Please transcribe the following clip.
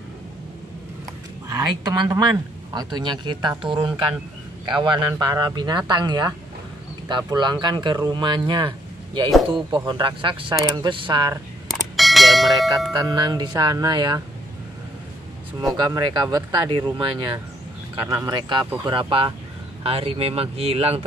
Baik teman-teman, waktunya kita turunkan kawanan para binatang ya. Kita pulangkan ke rumahnya, yaitu pohon raksasa yang besar, biar mereka tenang di sana ya. Semoga mereka betah di rumahnya, karena mereka beberapa hari memang hilang.